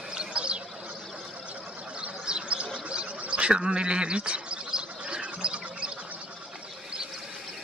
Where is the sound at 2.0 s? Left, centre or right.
Right.